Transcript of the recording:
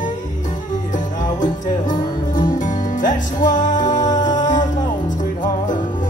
And I would tell her that she was my own sweetheart.